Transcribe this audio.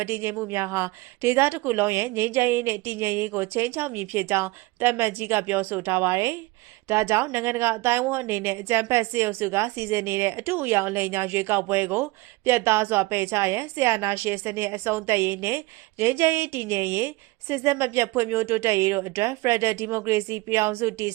တည်ငြိမ်မှုများဟာ ဒေသတစ်ခုလုံးရဲ့ငြိမ်းချမ်းရေးနဲ့တည်ငြိမ်ရေးကိုခြိမ်းခြောက်မည်ဖြစ်ကြောင်း သံအမတ်ကြီးကပြောဆိုထားပါတယ်။ ဒါကြောင့် နိုင်ငံတကာအသိုင်းအဝိုင်းအနေနဲ့ အကြမ်းဖက်စစ်အုပ်စုကစီစဉ်နေတဲ့အတုအယောင်အလိမ်ညာရွေးကောက်ပွဲကို ပြတ်သားစွာပယ်ချရန် စစ်အာဏာရှင်စနစ်အဆုံးသတ်ရေးနှင့် ငြိမ်းချမ်းရေးတည်ငြိမ်ရေး စဉ်ဆက်မပြတ်ဖွံ့ဖြိုးတိုးတက်ရေးတို့အတွက် Federal Democracy ပြည်ထောင်စုတည်